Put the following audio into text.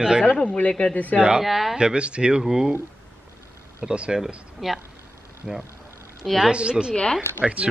Zelf een moeilijke, dus ja. Ja, jij wist heel goed wat dat zij lust. Ja. Ja. Ja, gelukkig, hè. Echt.